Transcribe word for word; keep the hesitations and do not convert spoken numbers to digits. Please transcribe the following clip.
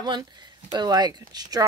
One, but like straw.